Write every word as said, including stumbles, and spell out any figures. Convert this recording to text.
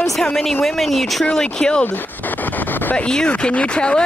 How many women you truly killed, but you, can you tell us?